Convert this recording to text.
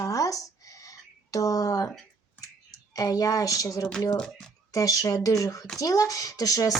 Час, то я ще зроблю те, що я дуже хотіла, те, що я.